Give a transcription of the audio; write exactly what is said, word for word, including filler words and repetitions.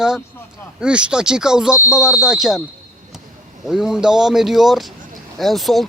üç dakika uzatma verdi hakem. Oyun devam ediyor. En sol.